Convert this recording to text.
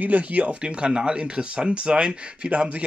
Viele hier auf dem Kanal interessant sein. Viele haben sicher